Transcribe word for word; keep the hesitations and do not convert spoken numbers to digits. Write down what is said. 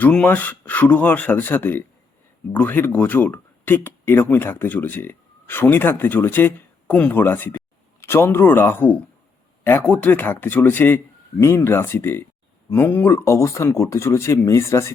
June মাস শুরু হওয়ার সাথে সাথে গ্রহের গোচর ঠিক এরকমই থাকতে চলেছে। শনি থাকতে চলেছে কুম্ভ রাশিতে, চন্দ্র রাহু একত্রে থাকতে চলেছে মীন রাশিতে, মঙ্গল অবস্থান করতে চলেছে মেষ রাশি।